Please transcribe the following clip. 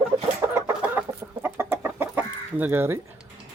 ഒന്ന് കയറി.